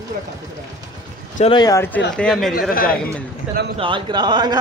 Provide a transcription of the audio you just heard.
चलो यार, चलते हैं, मेरी तरफ जाके मिलते हैं। तेरा मसाज करावांगा।